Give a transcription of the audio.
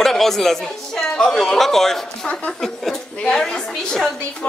Oder draußen lassen. Ab euch. Very special day for